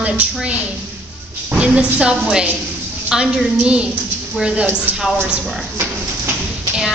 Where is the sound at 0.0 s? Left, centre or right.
Centre.